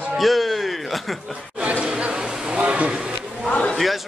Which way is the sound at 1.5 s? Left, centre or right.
Right.